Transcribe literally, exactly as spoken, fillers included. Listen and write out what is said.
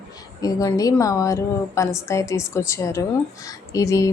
ఇదిగోండి, మా వారు పనసకాయ తీసుకొచ్చారు. ఇది.